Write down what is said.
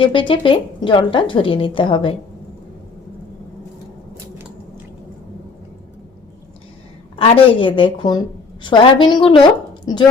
চেপে চেপে জলটা ঝরিয়ে নিতে হবে। আর এই যে দেখুন, সয়াবিনগুলো।